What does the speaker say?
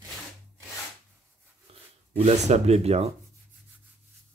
Vous la sablez bien.